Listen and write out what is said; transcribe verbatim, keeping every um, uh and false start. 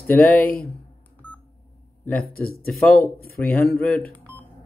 Delay, left as default, three hundred.